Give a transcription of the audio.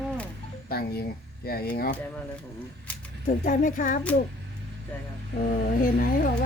ตั้งเองแก้เองเอา ใจมากเลยผม ถูกใจไหมครับลูก ใจครับ เออเห็นไหมบอก